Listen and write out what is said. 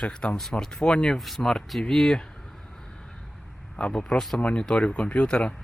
Там смартфонів, Smart TV або просто моніторів комп'ютера.